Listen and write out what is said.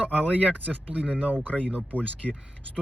Але як це вплине на україно-польські